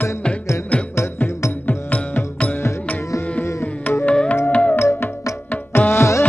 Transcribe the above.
గణపతిం భావయే.